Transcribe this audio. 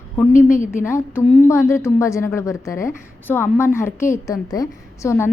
ಹುಣ್ಣಿಮೆ ದಿನ ತುಂಬ ಅಂದರೆ ತುಂಬ ಜನಗಳು ಬರ್ತಾರೆ. ಸೊ ಅಮ್ಮನ ಹರಕೆ ಇತ್ತಂತೆ. ಸೊ.